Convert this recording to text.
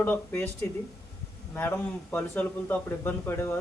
ఒక పేస్ట్ ఇది. మేడం పలు సలుపులతో అప్పుడు ఇబ్బంది పడేవారు.